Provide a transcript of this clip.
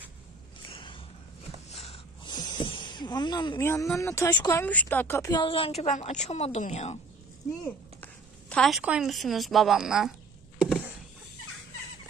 Annem yanlarına taş koymuş da kapıyı az önce ben açamadım ya. Niye? Taş koymuşsunuz babamla.